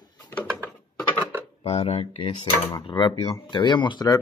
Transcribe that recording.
para que sea más rápido. Te voy a mostrar.